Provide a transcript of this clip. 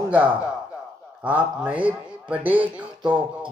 आप नए पड़े तो।